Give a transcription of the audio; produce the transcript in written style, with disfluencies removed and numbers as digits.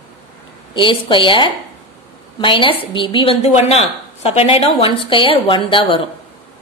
A square minus b, b வந்து ஒன்னா. So அப்போ என்ன ஆயிடும்? One square one தான் வரும்.